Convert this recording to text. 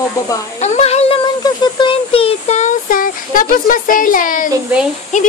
Babae. Ang mahal naman kasi 20,000. Tapos maselan. Hindi.